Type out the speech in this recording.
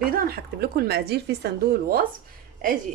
بيضة. أنا هكتب لكم المقادير في صندوق الوصف. ادي.